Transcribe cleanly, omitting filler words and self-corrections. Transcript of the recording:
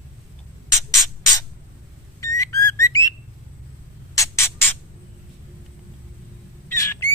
(no speech)